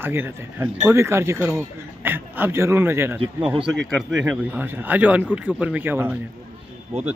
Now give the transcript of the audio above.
आगे रहते हैं। कोई भी कार्यक्रम हो आप जरूर नजर आते। जितना हो सके करते हैं भाई। हाँ सर, आज जो अन्नकूट के ऊपर में क्या बोलना है? बहुत।